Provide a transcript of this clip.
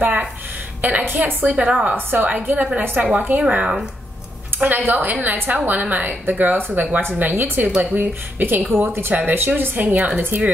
Back, and I can't sleep at all. So I get up and I start walking around, and I go in and I tell one of the girls who like watches my YouTube, like we became cool with each other. She was just hanging out in the TV.